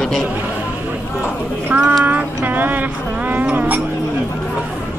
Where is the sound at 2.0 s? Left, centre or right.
Right.